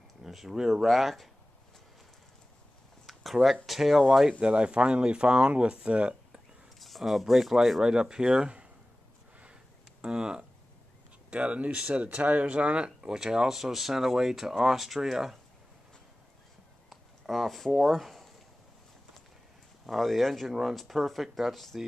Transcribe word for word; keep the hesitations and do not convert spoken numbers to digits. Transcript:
There's a rear rack. Correct tail light that I finally found with the uh, brake light right up here. Uh, got a new set of tires on it, which I also sent away to Austria uh, for. Uh, the engine runs perfect. That's the